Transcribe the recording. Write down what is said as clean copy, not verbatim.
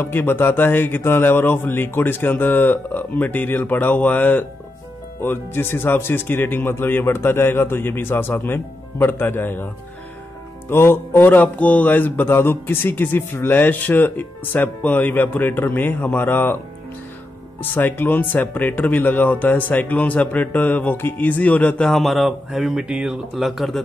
आपकी बताता है कितना level of liquid इसके अंदर मटेरियल पड़ा हुआ है, और जिस हिसाब से इसकी रेटिंग मतलब ये बढ़ता जाएगा तो ये भी साथ साथ में बढ़ता जाएगा। तो और आपको गाइस बता दूं, किसी किसी फ्लैश इवेपोरेटर में हमारा साइक्लोन सेपरेटर भी लगा होता है। साइक्लोन सेपरेटर वो कि इजी हो जाता है, हमारा हैवी मटेरियल अलग कर देता।